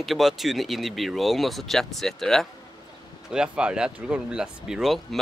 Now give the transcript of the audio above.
Egentlig bare tune inn i b-rollen og så chatte etter det. Når vi er ferdige, jeg tror det kommer til å bli last b-roll.